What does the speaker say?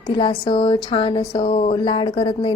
तिला असं छान असं लाड करत नाही.